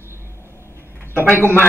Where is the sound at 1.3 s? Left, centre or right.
Left.